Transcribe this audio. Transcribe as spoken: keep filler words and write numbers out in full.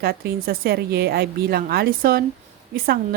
Kathryn sa serye ay bilang Allison, isang